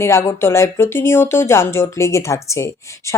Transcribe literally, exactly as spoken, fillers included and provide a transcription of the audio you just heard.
আগরতলায় প্রতিনিয়ত যানজট লেগে থাকছে।